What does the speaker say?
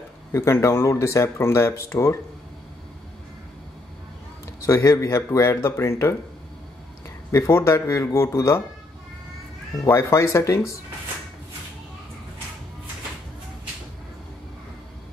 You can download this app from the App Store. So here we have to add the printer. Before that, we will go to the Wi-Fi settings.